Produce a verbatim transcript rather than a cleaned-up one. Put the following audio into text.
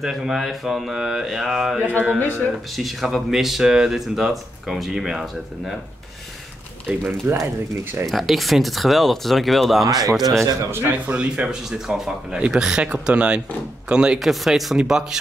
Tegen mij van, uh, ja, Je gaat wat missen. Uh, precies, je gaat wat missen, dit en dat. Komen ze hiermee aanzetten. Nou, ik ben blij dat ik niks eet. Ja, ik vind het geweldig, dus dankjewel dames voor het maar ik wil zeggen, waarschijnlijk voor de liefhebbers is dit gewoon fucking lekker. Ik ben gek op tonijn. Ik, kan, ik vreet van die bakjes.